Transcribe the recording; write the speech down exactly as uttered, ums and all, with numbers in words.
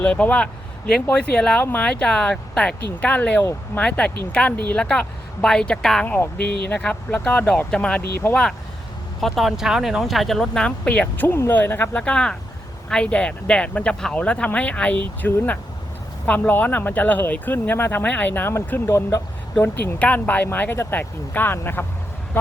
เลยเพราะว่าเลี้ยงโป๊ยเซียนแล้วไม้จะแตกกิ่งก้านเร็ว ไม้แตกกิ่งก้านดี แล้วก็ใบจะกางออกดีนะครับ แล้วก็ดอกจะมาดี เพราะว่า พอตอนเช้าเนี่ยน้องชายจะรดน้ำเปียกชุ่มเลยนะครับ แล้วก็ ไอแดดแดดมันจะเผาแล้วทำให้ไอชื้นอ่ะ ความร้อนอ่ะมันจะระเหยขึ้นใช่ไหมทำให้ไอน้ำมันขึ้นโดนโดนกิ่งก้านใบไม้ก็จะแตกกิ่งก้านนะครับ